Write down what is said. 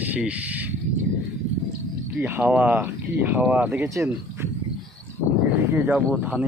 শীষ, কি হাওয়া, কি হাওয়া দেখেছেন? যেদিকে যাব ধানের।